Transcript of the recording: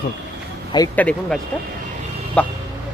হাইটটা দেখুন গাছটা, বাহ।